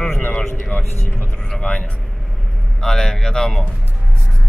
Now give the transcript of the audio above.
Różne możliwości podróżowania, ale wiadomo.